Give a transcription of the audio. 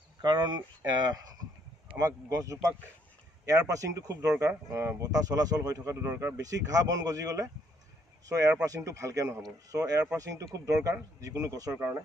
কাৰণ আমাক গছজোপাক এয়াৰ পাছিংটো খুব দৰকাৰ, বতাহ চলাচল হৈ থকাটো দৰকাৰ। বেছি ঘাঁহ বন গজি গ'লে চ' এয়াৰ পাছিংটো ভালকৈ নহ'ব। চ' এয়াৰ পাছিংটো খুব দৰকাৰ যিকোনো গছৰ কাৰণে।